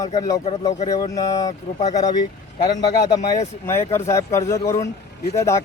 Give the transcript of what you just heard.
मालकाने लवकरात लवकर येऊन कृपा करावी. कारण बघा, आता मयेकर साहेब कर्जतवरून इथं.